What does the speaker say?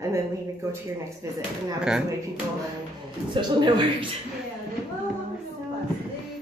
And then leave and go to your next visit. And that was the way people social networked. Yeah.